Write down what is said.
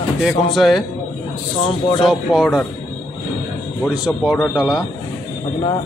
ये कौन सा है? सौंफ powder. Soap powder, body soap powder डाला। अपना।